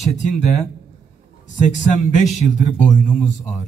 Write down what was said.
Çetin de 85 yıldır boynumuz ağrıyor.